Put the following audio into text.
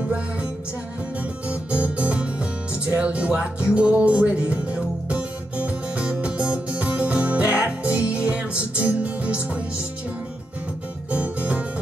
Right time to tell you what you already know. That the answer to this question.